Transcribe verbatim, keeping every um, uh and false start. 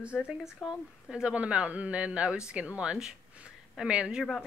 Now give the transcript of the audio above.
I think it's called. It's up on the mountain, and I was just getting lunch. My manager bought me.